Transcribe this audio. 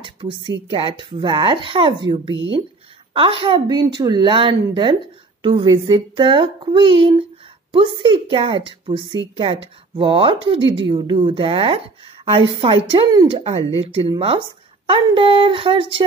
Pussycat, where have you been? I have been to London to visit the Queen. Pussycat, Pussycat, what did you do there? I frightened a little mouse under her chair.